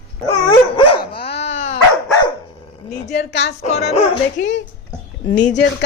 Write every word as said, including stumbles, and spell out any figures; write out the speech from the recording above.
বাবা, নিজের কাজ করানো দেখি, নিজের।